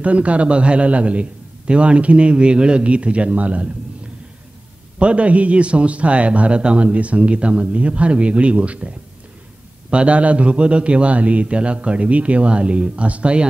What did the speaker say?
कीर्तनकार बघायला लागले तेव्हा आणखीन एक वेगळं गीत जन्माला आलं. पद ही जी संस्था आहे भारतामधली, संगीतामधली, हे फार वेगळी गोष्ट आहे. पदाला ध्रुपद केव्हा आली, त्याला कडवी केव्हा आली, अस्थायी.